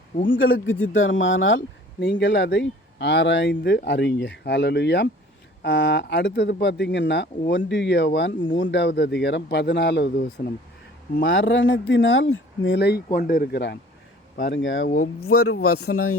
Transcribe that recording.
உங்களுக்கு சித்தமானால் நீங்கள் அதை ஆராய்ந்து அறிங்க. ஹல்லேலூயா. அடுத்தது பார்த்திங்கன்னா 1 யோவான் 3வது அதிகாரம் 14வது வசனம், மரணத்தினால் நிலை கொண்டிருக்கிறான். பாருங்கள், ஒவ்வொரு வசனம்.